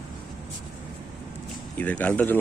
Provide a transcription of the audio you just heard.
இதை கழட்ட சொல்ல.